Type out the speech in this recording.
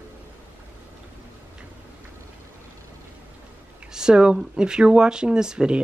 So if you're watching this video,